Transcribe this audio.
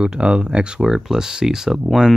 Root of x squared plus c sub 1.